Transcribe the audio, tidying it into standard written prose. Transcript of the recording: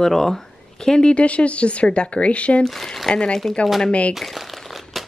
Little candy dishes just for decoration. And then I think I want to make